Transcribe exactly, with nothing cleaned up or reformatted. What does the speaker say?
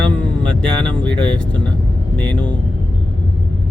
మధ్యాహ్నం వీడియో చేస్తున్నా నేను.